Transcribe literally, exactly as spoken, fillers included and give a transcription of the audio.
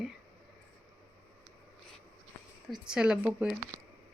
तर चला बघूया.